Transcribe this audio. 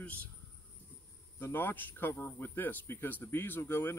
Use the notched cover with this because the bees will go in.